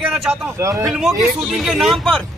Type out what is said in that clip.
कहना चाहता हूँ, फिल्मों की शूटिंग के नाम पर।